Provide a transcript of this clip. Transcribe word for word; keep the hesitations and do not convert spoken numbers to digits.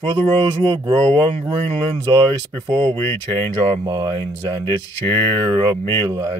For the rose will grow on Greenland's ice before we change our minds, and it's cheer up, me lad.